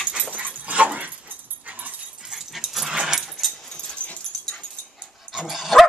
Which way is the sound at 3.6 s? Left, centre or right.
Centre.